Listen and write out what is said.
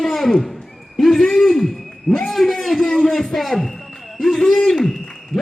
İzin vermeyeceğiz dostlar. İzin.